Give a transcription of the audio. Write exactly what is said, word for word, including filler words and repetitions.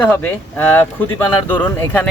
হবে খুদিপানার দরুন এখানে।